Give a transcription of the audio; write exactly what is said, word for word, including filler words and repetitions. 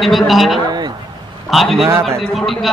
ᱵᱮᱱ ᱛᱟᱦᱮᱱᱟ ᱟᱨ ᱡᱩᱫᱤ ᱵᱟᱵᱮᱱ ᱨᱤᱯᱳর্টিং।